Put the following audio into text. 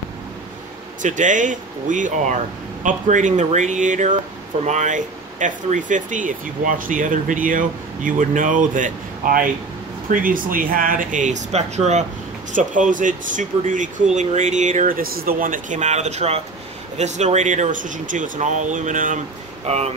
Today we are upgrading the radiator for my F-350. If you've watched the other video, you would know that I previously had a Spectra supposed Super Duty cooling radiator. This is the one that came out of the truck. This is the radiator we're switching to. It's an all aluminum.